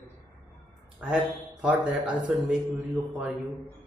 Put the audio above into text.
I have thought that I should make video for you.